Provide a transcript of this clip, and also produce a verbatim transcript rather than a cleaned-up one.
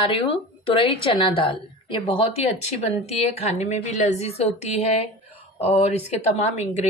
रही हूँ तुरई चना दाल। ये बहुत ही अच्छी बनती है, खाने में भी लजीज होती है और इसके तमाम इंग्रेडिएंट।